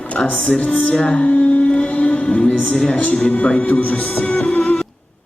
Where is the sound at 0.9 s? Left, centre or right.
Left.